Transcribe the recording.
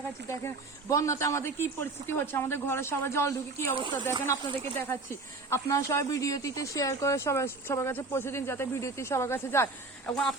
দেখাচ্ছি, দেখেন বন্যাতে আমাদের কি পরিস্থিতি হচ্ছে, আমাদের ঘরে সবাই জল ঢুকে কি অবস্থা দেখেন, আপনাদেরকে দেখাচ্ছি। আপনারা সবাই ভিডিওটিতে শেয়ার করে সবার কাছে পৌঁছে দিন, যাতে ভিডিওটি সবার কাছে যায়। এবং।